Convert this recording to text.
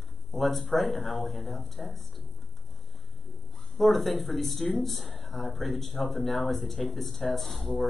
Let's pray, and I will hand out the test. Lord, I thank you for these students. I pray that you help them now as they take this test. Lord,